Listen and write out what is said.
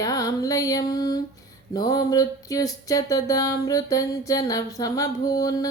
లయం నో మృత్యుశ్చ తదామృతం చ న సమభూన్.